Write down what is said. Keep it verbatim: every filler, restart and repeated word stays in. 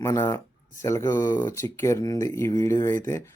మన సెలకు చిక్కేరింది ఈ వీడియో అయితే.